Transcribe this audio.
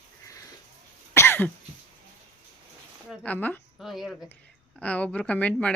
ಅಮ್ಮ, ಒಬ್ಬರು ಕಮೆಂಟ್.